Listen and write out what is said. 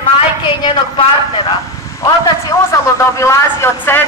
Majke i njenog partnera. Otac je uzalud obilazio centar.